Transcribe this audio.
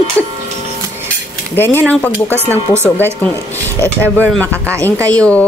Ganyan ang pagbukas ng puso, guys. Kung if ever makakain kayo.